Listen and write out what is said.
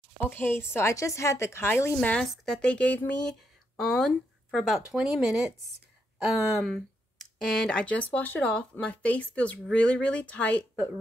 Okay, so I just had the Kylie mask that they gave me on for about 20 minutes. And I just washed it off. My face feels really, really tight, but